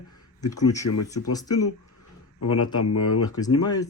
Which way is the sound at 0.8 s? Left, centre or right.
Left.